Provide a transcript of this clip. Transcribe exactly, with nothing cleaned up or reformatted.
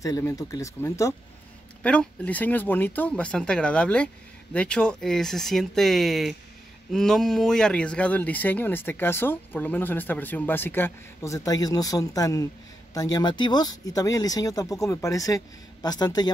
Este elemento que les comento. Pero el diseño es bonito, bastante agradable. De hecho, eh, se siente no muy arriesgado el diseño en este caso, por lo menos en esta versión básica los detalles no son tan, tan llamativos, y también el diseño tampoco me parece bastante llamativo.